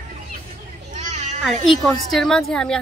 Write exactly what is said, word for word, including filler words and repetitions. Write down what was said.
আর এই কষ্টের মাঝে আমি।